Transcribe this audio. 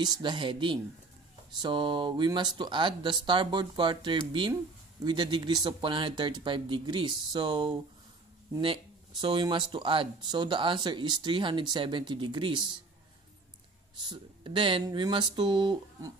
Is the heading. So we must to add the starboard quarter beam with the degrees of 135 degrees. So we must to add. So the answer is 370 degrees. So then we must to